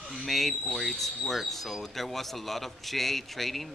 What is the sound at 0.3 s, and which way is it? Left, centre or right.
Speech, centre.